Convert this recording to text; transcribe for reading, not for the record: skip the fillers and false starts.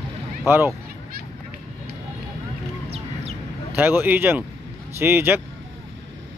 바로 대구 이정 시작.